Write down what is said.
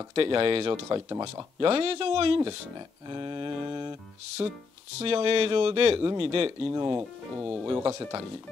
くて野営場とか行ってました。あ、野営場はいいんですね。寿都野営場で海で犬を泳がせたり。